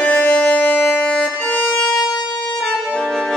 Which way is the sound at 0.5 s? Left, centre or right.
Left.